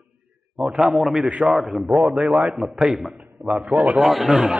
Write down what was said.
The only time I want to meet a shark is in broad daylight on the pavement, about 12 o'clock noon.